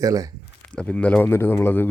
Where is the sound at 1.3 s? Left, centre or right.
Left.